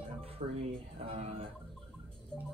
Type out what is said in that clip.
I'm pretty.